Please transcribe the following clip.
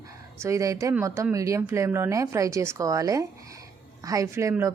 So ఇదైతే మొత్తం medium ఫ్లేమ్లోనే ఫ్రై చేసుకోవాలి. హై ఫ్లేమ్లో.